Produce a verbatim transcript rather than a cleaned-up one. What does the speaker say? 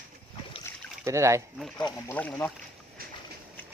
เป็นได้ได มือกล้องมันบ่ลงเลยเนาะ.